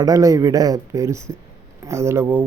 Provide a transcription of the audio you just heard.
கடலை விட பெருசு. அதில்.